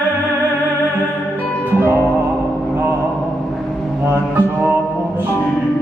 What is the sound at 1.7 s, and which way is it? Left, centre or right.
Music, right.